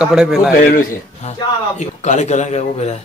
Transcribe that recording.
कपड़े पहना है। પહેરેલું છે. हाँ, एक काले कलर का वो पहना है।